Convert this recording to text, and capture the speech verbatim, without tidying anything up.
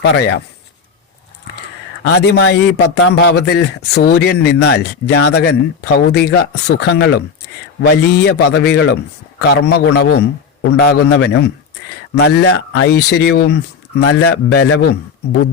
പറയാം. ആദ്യമായി പത്താം ഭാവത്തിൽ സൂര്യൻ നിന്നാൽ ജാതകൻ ഭൗതിക സുഖങ്ങളും വലിയ പദവികളും കർമ്മഗുണവും ഉണ്ടാകുന്നവനും നല്ല ഐശ്വര്യവും നല്ല ബലവും.